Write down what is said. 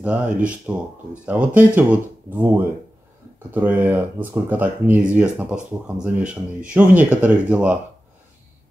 Да, или что? То есть, а вот эти вот двое, которые, насколько так мне известно по слухам, замешаны еще в некоторых делах.